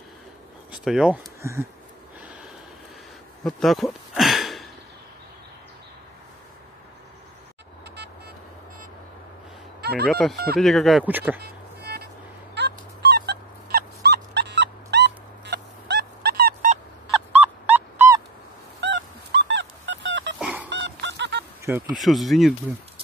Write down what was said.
Стоял. Вот так вот. Ребята, смотрите, какая кучка. Сейчас тут все звенит, блин.